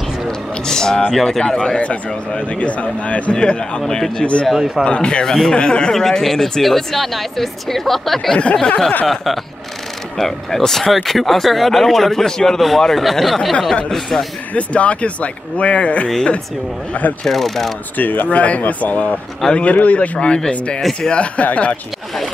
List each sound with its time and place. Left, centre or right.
0.7 s a sound: centre
1.1 s speech: centre
1.4 s speech: left
5.2 s speech: centre
5.5 s speech: left
5.9 s speech: centre
8.5 s speech: centre
9.0 s speech: centre
14.5 s speech: left
17.2 s speech: centre
17.9 s speech: left